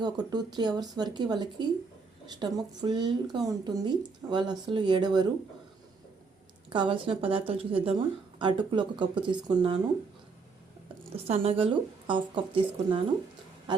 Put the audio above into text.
ఒక 2-3 అవర్స్ వరకు వాళ్ళకి స్టమక్ ఫుల్గా ఉంటుంది, వాళ్ళు అస్సలు ఏడవరు. కావాల్సిన పదార్థాలు చూసేద్దామా? అటుకులు ఒక కప్పు తీసుకున్నాను, శనగలు హాఫ్ కప్ తీసుకున్నాను.